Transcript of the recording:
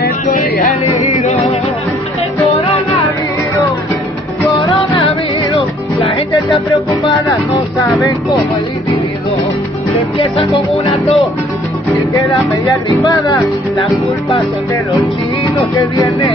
Estoy elegido. Coronavirus, coronavirus. La gente está preocupada, no saben cómo el individuo. Empieza con una tos y queda media gripada. La culpa son de los chinos que vienen.